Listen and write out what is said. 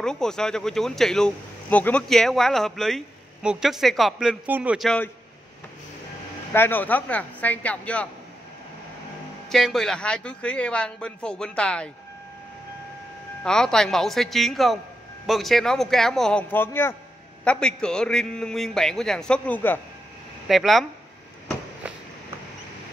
Rút hồ sơ cho cô chú anh chị luôn. Một cái mức giá quá là hợp lý. Một chiếc xe cọp lên full đồ chơi. Đây nội thất nè, sang trọng chưa? Trang bị là hai túi khí e băng bên phụ bên tài. Đó, toàn mẫu xe chiến không. Bừng xe nó một cái áo màu hồng phấn nhá. Tắp bi cửa rin nguyên bản của nhà sản xuất luôn kìa. Đẹp lắm.